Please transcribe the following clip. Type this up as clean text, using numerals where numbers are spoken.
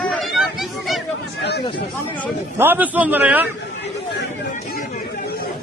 Ne yapıyorsun onlara ya?